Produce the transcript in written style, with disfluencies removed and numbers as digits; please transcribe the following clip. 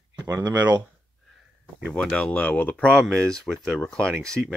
You have one in the middle, you have one down low. Well, the problem is with the reclining seat